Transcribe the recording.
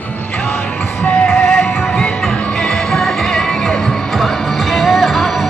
प्यार से यूं ही दिल के रहेंगे बन के हम।